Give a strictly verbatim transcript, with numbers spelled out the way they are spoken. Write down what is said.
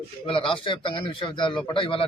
ఇవాళ రాష్ట్ర వ్యాప్తంగా విశ్వవిద్యాలయాల లోపల ఇవాళ.